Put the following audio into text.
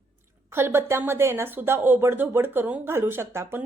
खलबत्त्यामध्ये ना सुद्धा ओबडधोबड करून घालू शकता. पण.